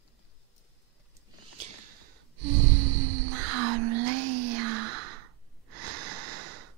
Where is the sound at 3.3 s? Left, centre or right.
Right.